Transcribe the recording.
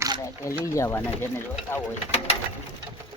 મારે લઈ જવાના, જેને જોતા હોય.